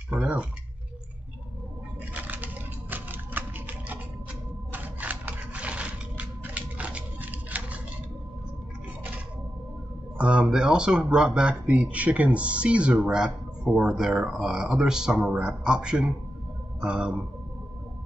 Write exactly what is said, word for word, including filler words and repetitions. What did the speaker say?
For now. Um, they also have brought back the chicken Caesar wrap for their uh, other summer wrap option. Um,